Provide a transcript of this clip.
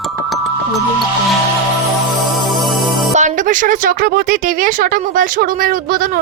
পাণ্ডবেশ্বরের Chakraborty TVS automobile শোরুমের উদ্বোধন।